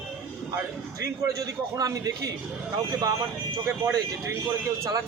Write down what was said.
আর drink করে যদি কখনো আমি দেখি কাউকে বা আমার চোখে পড়ে যে ড্রিঙ্ক করে কেউ চালাচ্ছে।